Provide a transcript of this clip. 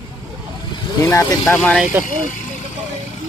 Hindi natin tama na ito.